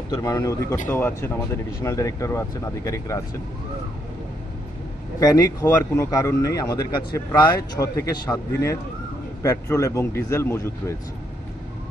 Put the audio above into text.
মাননীয় অধিকর্তাও আছেন, আমাদের এডিশনাল ডিরেক্টরও আছেন, আধিকারিকরা আছেন। প্যানিক হওয়ার কোনো কারণ নেই। আমাদের কাছে প্রায় 6 থেকে 7 দিনের পেট্রোল এবং ডিজেল মজুত রয়েছে।